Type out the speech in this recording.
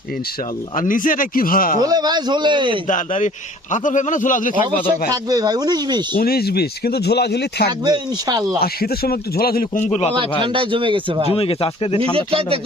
ইনশাআল্লাহ। আর নিচে এটা কি ভাই? ঝোলে ভাই, ঝোলে। দাদারি আতর ভাই, মানে ঝোলাঝুলি থাকবে আতর ভাই। অবশ্যই থাকবে ভাই, 19-20। 19-20, কিন্তু ঝোলাঝুলি থাকবে থাকবে ইনশাআল্লাহ। আর শীতের সময় একটু ঝোলাঝুলি কম করবে আতর ভাই। ভাই ঠান্ডায় জমে গেছে ভাই। জমে গেছে আজকে যে ঠান্ডা নিজেরটাই। ঠান্ডা।